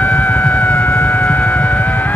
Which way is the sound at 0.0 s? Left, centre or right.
Left.